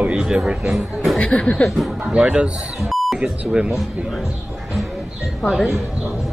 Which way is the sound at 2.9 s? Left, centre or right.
Centre.